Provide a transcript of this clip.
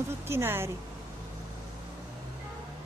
Tutti neri.